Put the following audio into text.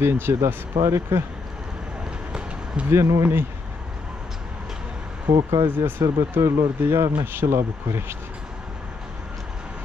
Dar se pare că vin unii cu ocazia sărbătorilor de iarnă și la București.